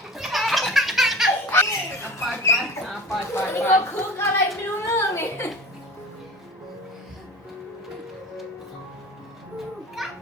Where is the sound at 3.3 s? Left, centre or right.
Left.